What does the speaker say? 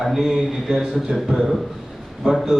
అన్ని డీటెయిల్స్ చెప్పారు. బట్.